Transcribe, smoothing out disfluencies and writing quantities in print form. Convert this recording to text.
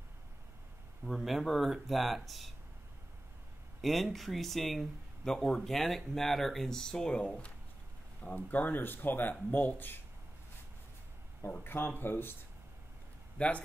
Remember that increasing the organic matter in soil, gardeners call that mulch or compost. That's